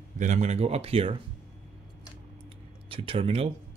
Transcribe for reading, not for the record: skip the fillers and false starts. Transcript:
Then I'm going to go up here to terminal.